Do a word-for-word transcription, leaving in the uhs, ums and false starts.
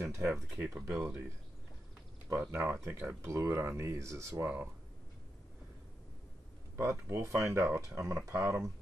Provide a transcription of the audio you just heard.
Didn't have the capability, but now I think I blew it on these as well. But we'll find out. I'm gonna pot them.